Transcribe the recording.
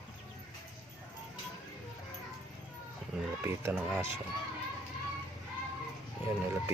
Nilapitan ng aso. Yan, nilapitan.